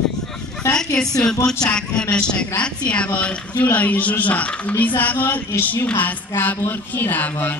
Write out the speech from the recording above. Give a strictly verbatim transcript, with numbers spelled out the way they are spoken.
Felkészül Bocsák Emese Gráciával, Gyulai Zsuzsa Lizával és Juhász Gábor Kirával.